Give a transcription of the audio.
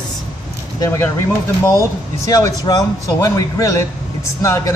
Then we're gonna remove the mold. You see how it's round? So when we grill it, it's not gonna